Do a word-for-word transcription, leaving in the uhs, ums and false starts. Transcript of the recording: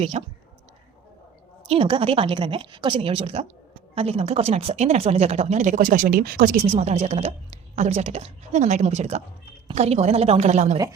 വയ്ക്കാം. ഇനി നമുക്ക് അതേ പാനിലേക്ക് തന്നെ കുറച്ച് നെയ്യ് ഒഴിച്ച് കൊടുക്കുക. അതിലേക്ക് നമുക്ക് കുറച്ച് നട്ട്സ്, എന്ത് നട്ട്സ് വേണമെങ്കിലും ചേർക്കാം കേട്ടോ. ഞാനിതിലേക്ക് കുറച്ച് കശുവണ്ടിയും കുറച്ച് കിസ്മിസ് മാത്രമാണ് ചേർക്കുന്നത്. അതോട് ചേർത്തിട്ട് ഇത് നന്നായിട്ട് മൂപ്പിച്ചെടുക്കുക. കരിഞ്ഞ് പോലെ നല്ല ബ്രൗൺ കളറിലാവുന്നവരെ.